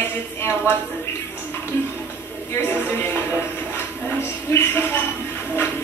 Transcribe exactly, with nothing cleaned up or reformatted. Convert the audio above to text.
Gadgets and Watsons. Your sister.